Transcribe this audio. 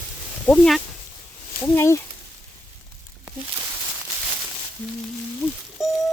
กบยักษ์ กบใหญ่ อุ้ย